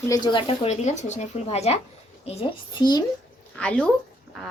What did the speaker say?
ফুলের জোগাড়টা করে দিলাম, সজনে ফুল ভাজা, এই যে সিম, আলু।